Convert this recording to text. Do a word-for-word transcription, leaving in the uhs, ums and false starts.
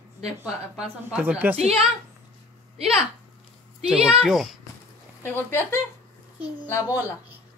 De pa- paso en paso. ¿Te golpeaste? Tía, mira. Tía. Se golpeó. ¿Te golpeaste? La bola.